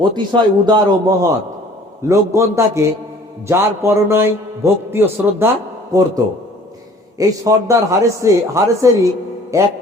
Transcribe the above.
অতিশয় উদার ও মহৎ। লোকগণ তাকে যার পরনাই ভক্তি ও শ্রদ্ধা করত। এই সর্দার হারেসেরই এক।